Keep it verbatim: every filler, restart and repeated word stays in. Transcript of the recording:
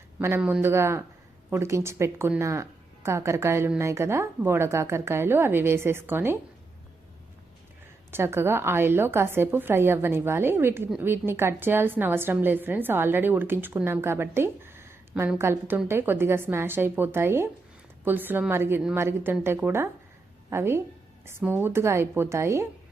మనం ముందుగా ఉడికించి పెట్టుకున్న కాకరకాయలు ఉన్నాయి కదా, బోడ కాకరకాయలు, అవి వేసేసుకొని చక్కగా ఆయిల్లో కాసేపు ఫ్రై అవ్వనివ్వాలి. వీటి వీటిని కట్ చేయాల్సిన అవసరం లేదు ఫ్రెండ్స్, ఆల్రెడీ ఉడికించుకున్నాం కాబట్టి మనం కలుపుతుంటే కొద్దిగా స్మాష్ అయిపోతాయి. పులుసులో మరిగి మరుగుతుంటే కూడా అవి స్మూత్గా అయిపోతాయి.